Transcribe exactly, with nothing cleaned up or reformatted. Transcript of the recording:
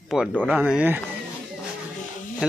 Pot do ra này.